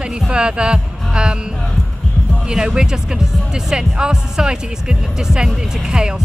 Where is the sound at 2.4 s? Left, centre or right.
Centre.